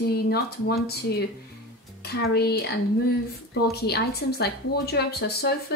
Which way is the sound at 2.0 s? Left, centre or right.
Left.